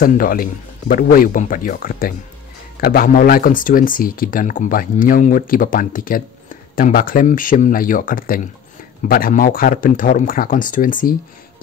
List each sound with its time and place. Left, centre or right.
0.0 s speech: left